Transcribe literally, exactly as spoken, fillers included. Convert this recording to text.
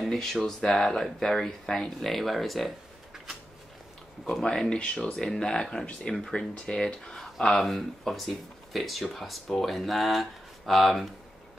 Initials there, like very faintly. Where is it? I've got my initials in there, kind of just imprinted. Um, obviously fits your passport in there. Um,